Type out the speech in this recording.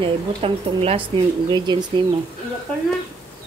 Ibutang tong last ni ingredients nimo. Wala pa na.